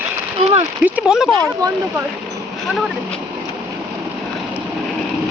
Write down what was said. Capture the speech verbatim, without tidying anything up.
ওমা, বৃষ্টি বন্ধ কর, বন্ধ কর, বন্ধ করে দে।